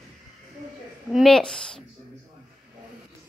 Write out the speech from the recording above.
Miss.